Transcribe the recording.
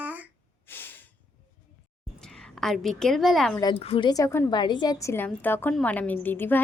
আর বিকেলবেলা আমরা ঘুরে যখন বাড়ি যাচ্ছিলাম তখন মনামির দিদিভাই।